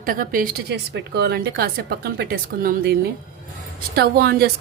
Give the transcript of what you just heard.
మెత్తగా పేస్ట్ చేసి పెట్టుకోవాలంటే కాసేపు పక్కన పెట్టేసుకుందాం దీన్ని. స్టవ్ ఆన్ చేసుకుని.